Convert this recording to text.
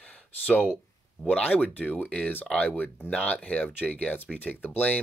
So what I would do is I would not have Jay Gatsby take the blame.